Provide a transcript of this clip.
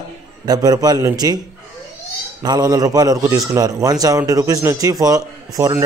70 రూపాయల నుంచి 400 రూపాయల వరకు తీసుకున్నారు. 170 రూపీస్ నుంచి 400.